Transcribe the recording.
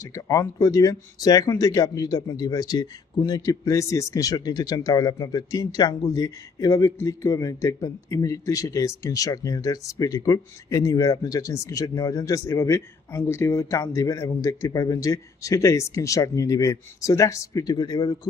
On করে দিবেন। So এখন থেকে আপনি যদি আপনার ডিভাইসটি কোনো একটি প্লেসে স্ক্রিনশট নিতে চান, তাহলে আপনার তিনটি আঙ্গুল দিয়ে এভাবে ক্লিক করবেন, দেখবেন ইমিডিয়েটলি সেটা স্ক্রিনশট নিয়ে। That's pretty good. Anywhere আপনি চাচ্ছেন স্ক্রিনশট নেওয়ার জন্য, জাস্ট এভাবে আঙ্গুলটি এভাবে টান দিবেন এবং দেখতে পারবেন যে সেটা স্ক্রিনশট নিয়ে নেবে। So that's pretty good. এভাবে খুব।